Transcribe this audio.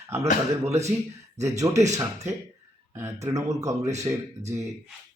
আমরা তাদের বলেছি যে জোটের স্বার্থে তৃণমূল কংগ্রেসের যে